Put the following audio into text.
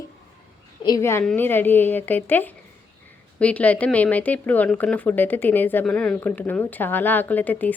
ఇవి అన్నీ రెడీ అయ్యాకైతే వీటిలో అయితే మేమైతే ఇప్పుడు వండుకున్న ఫుడ్ అయితే తినేద్దామని అనుకుంటున్నాము. చాలా ఆకులు అయితే.